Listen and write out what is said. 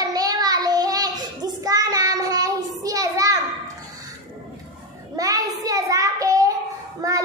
करने वाले हैं जिसका नाम है हिस्सी अज़ा। मैं हिस्सी अज़ा के।